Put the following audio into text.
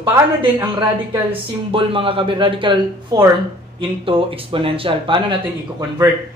Paano din ang radical symbol, mga kabir, radical form into exponential? Paano natin i-convert?